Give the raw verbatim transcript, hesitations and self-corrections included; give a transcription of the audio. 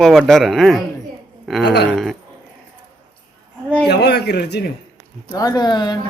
ವಡ್ಡಾರ ಹಾಂ. ಯಾವಾಗ ಹಾಕಿರಿ ಅರ್ಜಿ ನೀವು? ಎರಡು ಎಂಟು.